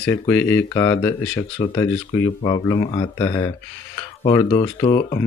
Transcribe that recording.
से कोई एक आध शख्स होता है जिसको ये प्रॉब्लम आता है। और दोस्तों,